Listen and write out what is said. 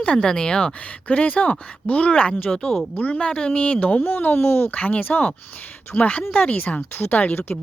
단단해요. 그래서 물을 안 줘도 물마름이 너무너무 강해서 정말 한 달 이상, 두 달 이렇게.